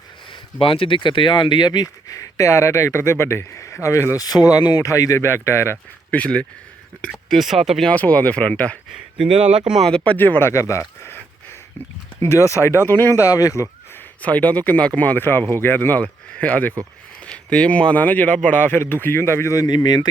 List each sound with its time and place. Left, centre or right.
1.4 s speech: left
4.2 s speech: left
4.8 s speech: left
6.1 s speech: centre
7.3 s speech: centre
7.9 s speech: left
8.9 s speech: centre
10.0 s speech: left
10.5 s speech: left
12.2 s speech: left
13.1 s speech: left
14.2 s speech: left
19.6 s speech: left